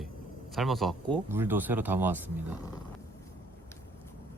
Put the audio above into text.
삶아서 왔고 물도 새로 담아왔습니다.